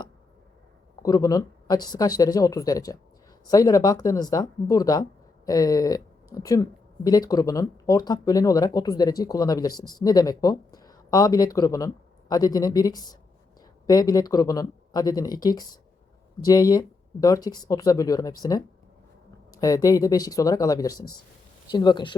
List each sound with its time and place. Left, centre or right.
1.0 s speech: centre
19.5 s speech: centre